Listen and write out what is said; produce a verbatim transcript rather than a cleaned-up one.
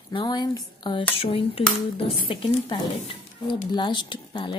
Now I am uh, showing to you the second palette, the blushed palette.